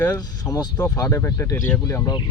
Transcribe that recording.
সমস্ত flood affected এরিয়াগুলি আমরা।